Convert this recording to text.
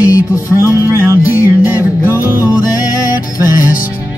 People from round here never go that fast.